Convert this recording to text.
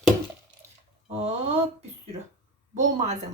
Hop bir sürü. Bol malzeme.